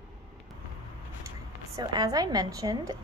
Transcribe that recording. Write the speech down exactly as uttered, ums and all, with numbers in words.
So as I mentioned,